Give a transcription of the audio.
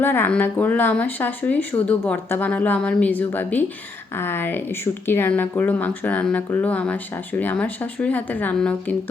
রান্না করলো আমার শাশুড়ি, শুধু ভর্তা বানালো আমার মেজু ভাবি, আর শুটকি রান্না করলো, মাংস রান্না করলো আমার শাশুড়ি। আমার শাশুড়ির হাতের রান্নাও কিন্তু।